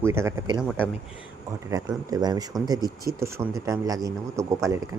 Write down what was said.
20 টাকাটা পেলাম, ওটা আমি ঘটে রাখলাম। তো এবার আমি সন্ধে দিচ্ছি, তো সন্ধেটা আমি লাগিয়ে নেবো। তো গোপালের এখানে।